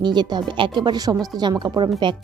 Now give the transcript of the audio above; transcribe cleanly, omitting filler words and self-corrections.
নিয়ে যেতে হবে। একেবারে সমস্ত জামা কাপড় আমি প্যাক।